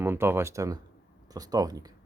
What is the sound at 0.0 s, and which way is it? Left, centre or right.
Speech, centre.